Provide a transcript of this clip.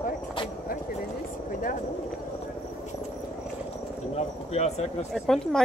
Olha que ele disse, cuidado. É quanto mais.